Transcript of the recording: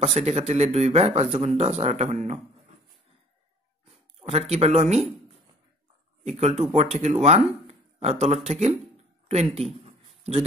পাঁচেদি কাটিলে দুইবাৰ, 5 দুগুণ 10 আৰু এটা শূন্য। অৰ্থাৎ কি পালোঁ আমি? ইকুৱেল টু ওপৰত থাকিল 1 আৰু তলত থাকিল 20। যদি।